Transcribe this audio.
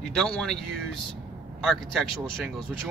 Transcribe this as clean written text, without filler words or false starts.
You don't want to use architectural shingles. What you